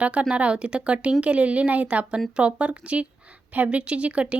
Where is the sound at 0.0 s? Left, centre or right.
Right.